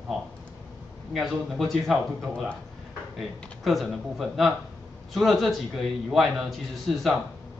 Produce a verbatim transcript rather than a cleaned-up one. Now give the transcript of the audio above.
哦，应该说能够介绍不多啦，对，课程的部分。那除了这几个以外呢，其实事实上。